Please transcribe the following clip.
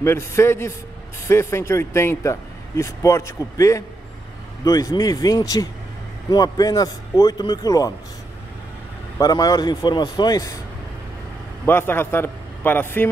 Mercedes C180 Sport Coupé 2020 com apenas 8 mil quilômetros. Para maiores informações, basta arrastar para cima.